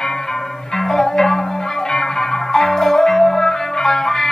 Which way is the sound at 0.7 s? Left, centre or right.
Centre.